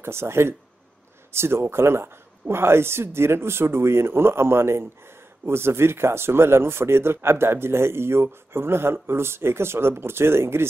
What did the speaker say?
Saaxil. Sida oo kalena waxa ay si diiran u soo dhaweeyeen una ammaaneen safiirka Somaliland u fadhiya dalka Cabdi Cabdilaahi iyo xubnahan culus ee ka socda Boqortooyada Ingiriiska.